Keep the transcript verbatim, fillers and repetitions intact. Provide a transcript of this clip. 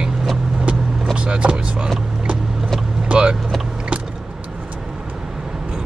So that's always fun. But, ooh,